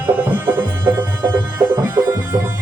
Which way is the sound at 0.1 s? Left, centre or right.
Right.